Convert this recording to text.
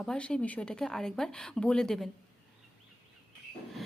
আবার সেই বিষয়টাকে আরেকবার বলে দেবেন।